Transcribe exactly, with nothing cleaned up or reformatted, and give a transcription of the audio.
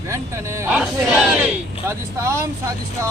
వెంటనే సాధిస్తాం, సాధిస్తాం.